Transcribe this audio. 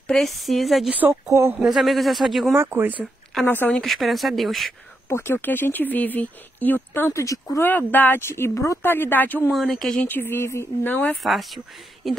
Precisa de socorro. Meus amigos, eu só digo uma coisa. A nossa única esperança é Deus. Porque o que a gente vive e o tanto de crueldade e brutalidade humana que a gente vive não é fácil. Então,